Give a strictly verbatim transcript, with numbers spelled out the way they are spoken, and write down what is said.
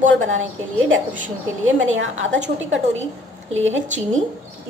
Ball बनाने के लिए डेकोरेशन के लिए मैंने यहाँ आधा छोटी कटोरी ली है चीनी।